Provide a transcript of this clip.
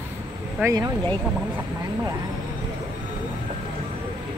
Bởi vì nói vậy không mà không sập mạng mới lạ.